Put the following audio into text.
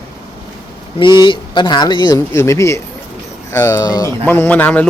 มีปัญหาอะไรอื่นอื่นไหมพี่ ไม่มีนะ มะนงมะน้ำอะไร